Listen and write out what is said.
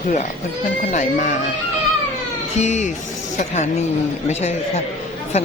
เผื่อเพื่อนๆคนไหนมา ที่สถานีไม่ใช่ค่ะส